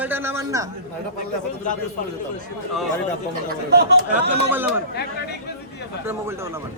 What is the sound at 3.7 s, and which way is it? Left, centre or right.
Speech, right.